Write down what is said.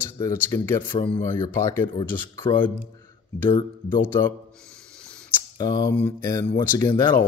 that it's going to get from your pocket, or just crud, dirt built up. And once again, that all